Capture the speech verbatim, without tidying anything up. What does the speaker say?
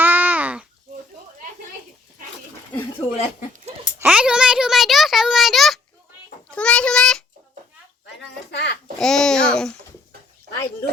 ถูเลย เฮ้ยถูไหมถูไหมดูถูไหมดู ถูไหมถูไหม ไปน้องเอซ่า เออ ไปดู